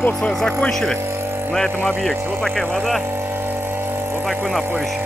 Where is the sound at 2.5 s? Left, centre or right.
Centre.